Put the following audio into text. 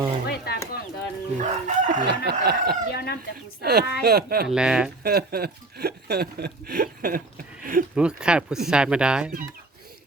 โอ้ย ตากล้องก่อน เลี้ยวนำแต่ผู้ชาย นั่นแหละ หนูขาดผู้ชายไม่ได้